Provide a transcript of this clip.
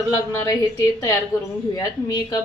लागणार आहे ते तयार करून घेऊयात. मी एका